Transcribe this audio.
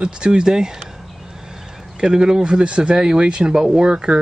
It's Tuesday. Got to get over for this evaluation about work or